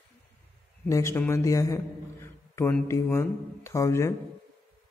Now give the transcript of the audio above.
Next number दिया है 21,000।